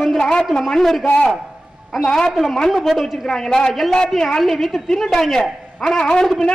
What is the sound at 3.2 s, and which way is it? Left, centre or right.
Speech, centre.